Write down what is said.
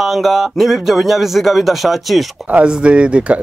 Niba ibyo binyabiziga bidashakishwa. As the